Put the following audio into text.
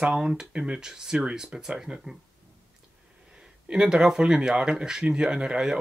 Sound Image Series bezeichneten. In den darauffolgenden Jahren erschien hier eine Reihe.